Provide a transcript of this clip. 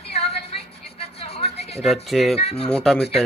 এটা হচ্ছে মোটা মিটার।